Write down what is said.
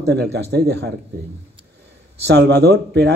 En el castell de Hartheim. Salvador.